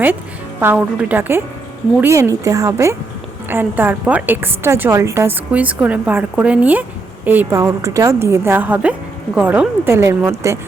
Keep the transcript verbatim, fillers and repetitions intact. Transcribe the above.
পাউরুটিটাকে মুড়িয়ে নিতে হবে অ্যান্ড তারপর এক্সট্রা জলটা স্কুইজ করে বার করে নিয়ে এই পাউরুটিটাও দিয়ে দেওয়া হবে গরম তেলের মধ্যে।